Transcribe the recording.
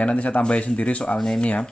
Nanti saya tambahin sendiri soalnya ini ya.